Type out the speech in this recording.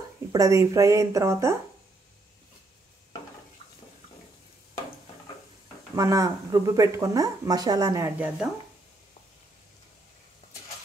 ఇప్పుడు అది ఫ్రై అయిన తర్వాత మన రుబ్బు పెట్టుకున్న మసాలాని యాడ్ చేద్దాం.